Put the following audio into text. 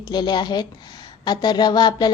घेतलेले आहेत. आता रवा आपल्याला.